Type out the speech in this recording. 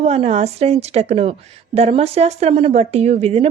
ఆశ్రయించుటకును ధర్మశాస్త్రమును బట్టి విధిని.